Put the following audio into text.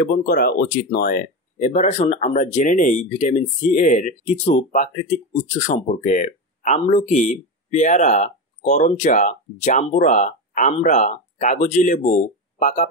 সেবন করা উচিত নয়। এবার আসুন আমরা জেনে নেই ভিটামিন সি এর কিছু প্রাকৃতিক উৎস সম্পর্কে। আমলকি, পেয়ারা, করমচা, জাম্বুরা, আমড়া, কাগজি লেবু, পাকা।